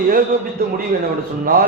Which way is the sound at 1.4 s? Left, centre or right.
Right.